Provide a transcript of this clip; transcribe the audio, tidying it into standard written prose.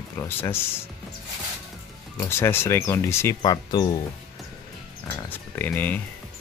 Proses rekondisi part 2. Nah, seperti ini.